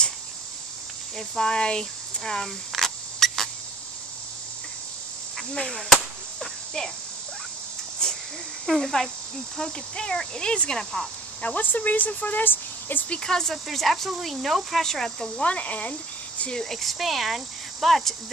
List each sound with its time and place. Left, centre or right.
1.1 s a sound: centre
5.5 s cricket: centre
6.4 s a sound: centre
8.0 s a sound: centre
8.6 s cricket: centre
11.4 s speech: left
13.2 s cricket: centre
13.7 s speech: centre
14.9 s cricket: centre
15.4 s speech: left
16.5 s speech: centre